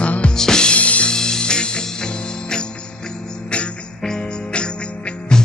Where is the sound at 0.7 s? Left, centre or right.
Left.